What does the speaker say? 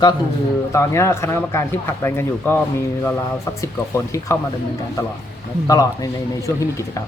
ก็คือตอนนี้คณะกรรมการที่ผลักดันกันอยู่ก็มีราวๆสัก10กว่าคนที่เข้ามาดำเนินการตลอดตลอดในช่วงที่มีกิจกรรม